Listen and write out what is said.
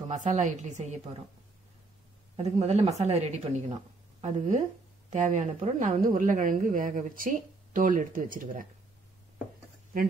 இப்போ மசாலா இட்லி செய்ய போகிறோம். அதுக்கு முதல்ல மசாலா ரெடி பண்ணிக்கணும். அதுக்கு தேவையான பொருள், நான் வந்து உருளைக்கிழங்கு வேக வச்சு தோல் எடுத்து வச்சுருக்கிறேன். 2.